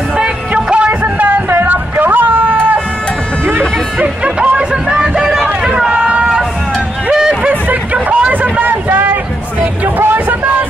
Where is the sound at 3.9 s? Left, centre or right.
Right.